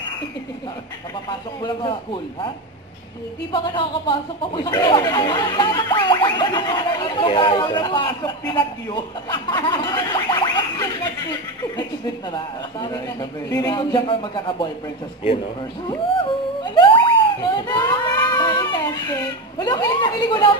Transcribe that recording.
Kapapasok mo lang sa school, ha? Di pa nga nakakapasok pa po. Kaya Kaya ito. Napasok, pinagyo. Next week, next week. Next week na ba? Feeling ko dyan ka magkaka-boyfriend sa school Yun, no? first. Manifesting. Wala, kilig na kilig, wala.